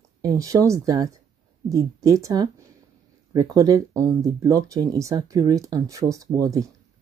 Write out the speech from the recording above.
Ensures that the data recorded on the blockchain is accurate and trustworthy.